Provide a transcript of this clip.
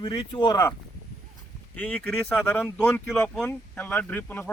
Rich ओरा ही एकरी साधारण 2 kilo आपण ह्यांना ड्रीप.